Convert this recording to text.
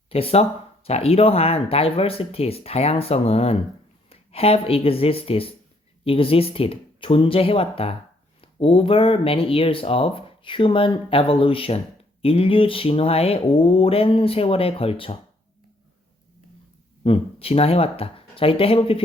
됐어? 자, 이러한 diversities, 다양성은 have existed, 존재해왔다. Over many years of human evolution, 인류 진화의 오랜 세월에 걸쳐. 진화해왔다. 자, 이때 have pp.